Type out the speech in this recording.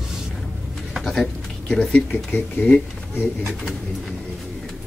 Claro. Entonces, quiero decir que